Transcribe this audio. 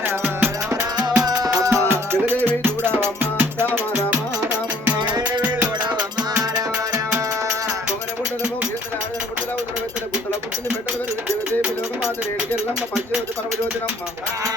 అమ్మ జగదేవి చూడవమ్మ రామ రామ రామ. మొగని గుడ్డలు మోగిన ఆడని గుడ్డలు అవసరం గుట్టల పుట్టిన పెట్టలు పెరిగి జగదేవి లోకమాత రేణుకెల్లమ్మ పంచజ్యోతి పరమజ్యోతినమ్మ.